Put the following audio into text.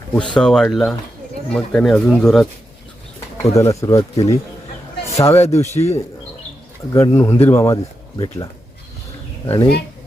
उत्साह वाढला. मग त्याने अजून जोरात खोदायला सुरुवात केली. सहाव्या दिवशी गण हुंदीर मामा भेटला आणि.